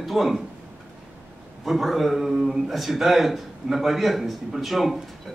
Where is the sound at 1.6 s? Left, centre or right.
Centre.